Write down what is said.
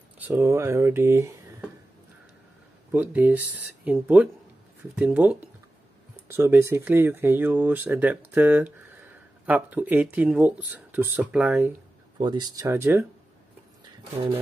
So I already put this input 15 volt. So basically you can use adapter up to 18 volts to supply for this charger. And